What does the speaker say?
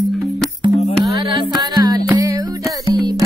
Sir sir.